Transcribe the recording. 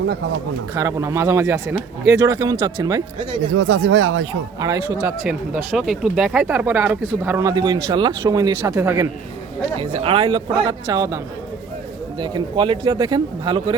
না, খারাপও না। খারাপও না, মাঝামাঝি আছে না? এই জোড়া কেমন চাচ্ছেন ভাই? এই জোড়া চাচ্ছি ভাই 250। 250 চাচ্ছেন। দর্শক একটু দেখাই, তারপরে আরো কিছু ধারণা দিব ইনশাল্লাহ, সময় নিয়ে সাথে থাকেন। এই যে 2.5 লক্ষ টাকার চাওয়া দাম। দেখেন কোয়ালিটিটা দেখেন ভালো করে।